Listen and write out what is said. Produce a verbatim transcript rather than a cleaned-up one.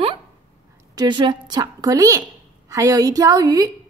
嗯，这是巧克力，还有一条鱼。